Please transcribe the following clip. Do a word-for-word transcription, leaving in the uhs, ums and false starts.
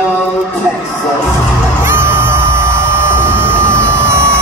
Texas.